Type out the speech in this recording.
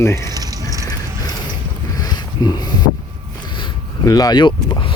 Eh. Layo.